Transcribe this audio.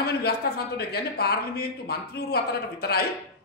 වෙනි ව්‍යවස්ථා සංශෝධනය කියන්නේ පාර්ලිමේන්තු මන්ත්‍රීවරු අතරට විතරයි.